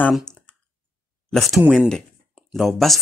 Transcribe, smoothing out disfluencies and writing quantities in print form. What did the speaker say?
La f tũ Wẽnde la f bas.